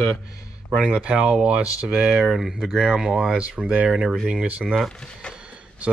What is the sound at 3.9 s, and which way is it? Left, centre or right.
Speech, centre.